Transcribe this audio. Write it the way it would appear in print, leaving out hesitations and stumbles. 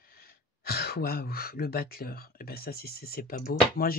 Waouh, le bateleur. Eh ben ça, c'est pas beau. Moi,